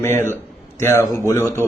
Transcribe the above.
મેં ત્યાં હું બોલ્યો હતો.